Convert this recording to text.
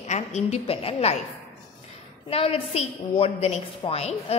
An independent life. Now let's see what the next point.